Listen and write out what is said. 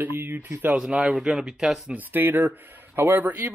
The EU2000i, we're going to be testing the stator. However, even